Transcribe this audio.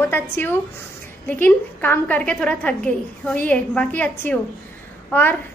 बहुत अच्छी हूँ, लेकिन काम करके थोड़ा थक गई, वही है, बाकी अच्छी हूँ। और।